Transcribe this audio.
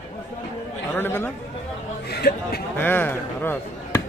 আরো নেবে না? হ্যাঁ, আরো আছে।